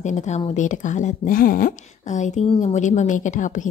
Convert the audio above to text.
දෙන්න තාම උදේට කාලත් නැහැ. ඉතින් මුලින්ම මේකට ආපු.